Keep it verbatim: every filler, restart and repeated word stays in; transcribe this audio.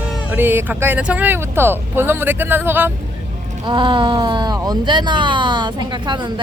우리 가까이 있는 청명이부터 본선 무대 끝난 소감? 아, 언제나 생각하는데.